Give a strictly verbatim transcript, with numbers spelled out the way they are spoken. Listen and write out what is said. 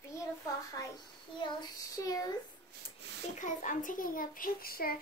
Beautiful high heel shoes because I'm taking a picture.